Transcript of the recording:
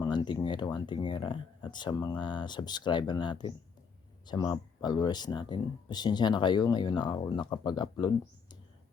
Mga antingero, antingera at sa mga subscriber natin, sa mga followers natin. Pasensya na kayo, ngayon na ako nakapag-upload.